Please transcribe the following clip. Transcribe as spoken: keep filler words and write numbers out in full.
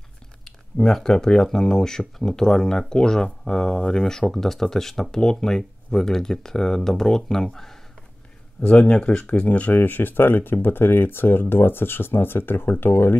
Мягкая, приятная на ощупь натуральная кожа. Ремешок достаточно плотный, выглядит добротным. Задняя крышка из нержавеющей стали, тип батареи C R двадцать шестнадцать трехвольтовая.